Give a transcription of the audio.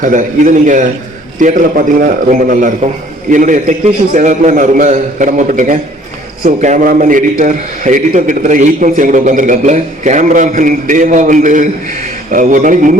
கதை. இதை நீங்கள் தியேட்டரில் பார்த்தீங்கன்னா ரொம்ப நல்லாயிருக்கும். என்னுடைய டெக்னீஷியன்ஸ் எல்லாருக்குமே நான் ரொம்ப கடமைப்பட்டிருக்கேன். So cameraman, editor கிட்டத்தட்ட 8 மந்த்ஸ் என் கூட உட்காந்துருக்காப்புல. கேமராமேன் தேவா வந்து ஒரு நாளைக்கு.